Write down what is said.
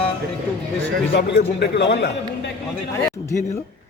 একটু বেশি রিপাবলিকের বুমটা একটু নামান না। উঠিয়ে নিল।